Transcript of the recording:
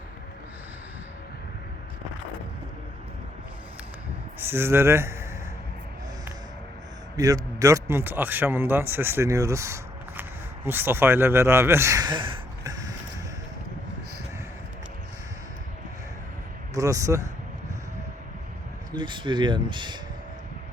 Sizlere bir Dortmund akşamından sesleniyoruz. Mustafa ile beraber. Burası lüks bir yermiş.